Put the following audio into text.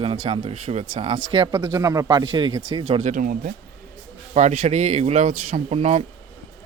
জানাচ্ছি আন্তরিক শুভেচ্ছা। আজকে আপনাদের জন্য আমরা পাটি শাড়ি রেখেছি জর্জেটের মধ্যে। পাটি শাড়ি এগুলো হচ্ছে সম্পূর্ণ।